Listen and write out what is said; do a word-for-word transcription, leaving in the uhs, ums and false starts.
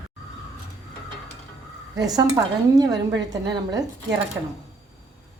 രസം പതഞ്ഞ് വരുമ്പോഴേ തന്നെ നമ്മൾ ഇറക്കണം.